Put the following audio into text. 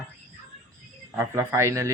आपला फायनली.